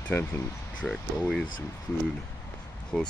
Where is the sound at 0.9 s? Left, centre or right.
Centre.